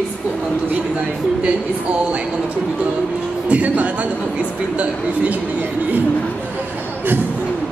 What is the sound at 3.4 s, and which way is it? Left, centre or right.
Speech, right.